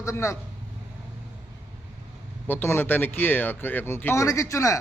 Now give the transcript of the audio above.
দেবনাথ। বর্তমানে তাই কি এখন কি করে? অনেক কিচ্ছু না।